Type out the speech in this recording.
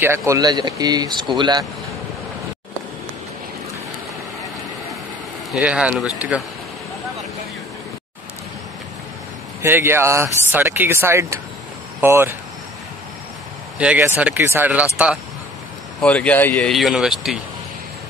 क्या कॉलेज है कि स्कूल है। ये है यूनिवर्सिटी का। ये गया सड़क की साइड और ये गया सड़क की साइड रास्ता और गया ये यूनिवर्सिटी।